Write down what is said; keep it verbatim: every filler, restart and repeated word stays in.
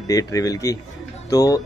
Date reveal की। तो।